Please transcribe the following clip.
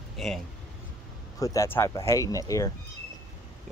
And put that type of hate in the air.